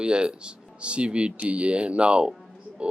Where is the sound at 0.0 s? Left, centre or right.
Centre.